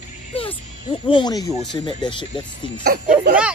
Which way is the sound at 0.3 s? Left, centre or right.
Centre.